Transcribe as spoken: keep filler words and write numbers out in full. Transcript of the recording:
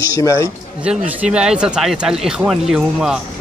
الاجتماعي. الجانب الاجتماعي تتعيط على الاخوان اللي هما.